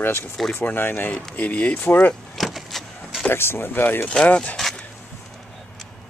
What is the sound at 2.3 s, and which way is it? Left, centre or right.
Vehicle, centre.